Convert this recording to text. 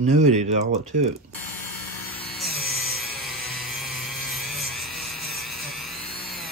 Ingenuity is all it took.